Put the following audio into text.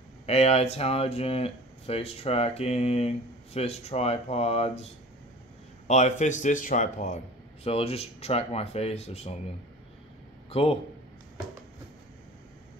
AI intelligent, face tracking, fist tripods. Oh, I fist this tripod. So it'll just track my face or something. Cool.